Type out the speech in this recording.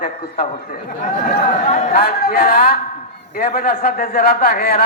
এক কুস্তা করতে। আর এরা এ বেটার সাথে যারা থাকে এরা।